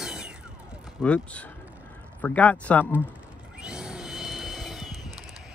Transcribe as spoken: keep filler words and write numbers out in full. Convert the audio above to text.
Whoops, forgot something.